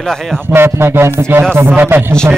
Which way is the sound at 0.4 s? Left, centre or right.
Right.